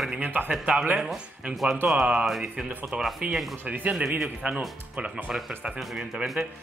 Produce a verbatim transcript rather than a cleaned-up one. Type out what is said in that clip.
Rendimiento aceptable Veremos. En cuanto a edición de fotografía, incluso edición de vídeo, quizá no con las mejores prestaciones, evidentemente.